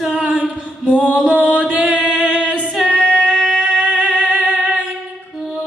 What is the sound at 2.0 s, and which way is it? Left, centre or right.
Music, right.